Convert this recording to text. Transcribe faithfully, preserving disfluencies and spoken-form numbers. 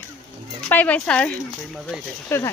Bye bye सार।